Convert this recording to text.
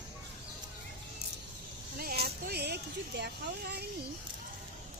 মানে এত কিছু দেখাও যায়নি।